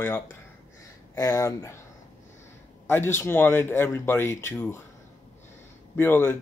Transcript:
Up, and I just wanted everybody to be able to